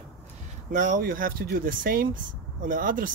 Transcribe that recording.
Now you have to do the same on the other